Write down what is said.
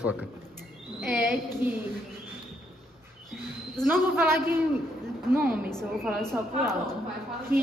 Foca. É que... Eu não vou falar aqui nome, só vou falar só por alto. Que